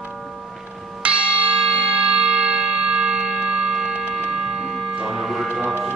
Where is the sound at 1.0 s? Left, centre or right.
Right.